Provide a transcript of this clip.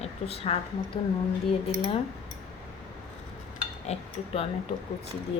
একটু স্বাদ মতো নুন দিয়ে দিলাম, একটু টমেটো কুচি দিয়ে।